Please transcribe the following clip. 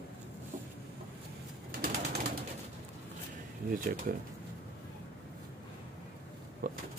ये चेक करें।